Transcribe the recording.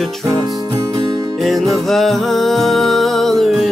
Trust in the Father.